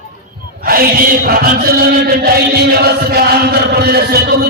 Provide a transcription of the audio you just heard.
IT ప్రపంచంలో ఉన్నటువంటి IT వ్యవస్థకి ఆంధ్రప్రదేశ్ యొక్క.